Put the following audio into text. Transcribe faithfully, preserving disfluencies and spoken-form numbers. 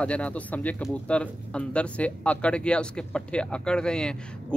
आ जाना तो समझे कबूतर अंदर से अकड़ गया, उसके पट्टे अकड़ गए हैं।